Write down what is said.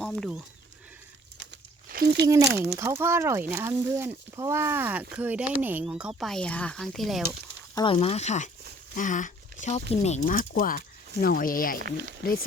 อ้อมดู จริงๆแหนงเขาก็อร่อยนะคะเพื่อนๆเพราะว่าเคยได้แหนงของเขาไปอะค่ะ ครั้งที่แล้วอร่อยมากค่ะนะคะ ชอบกินแหนงมากกว่าหน่อใหญ่ๆด้วย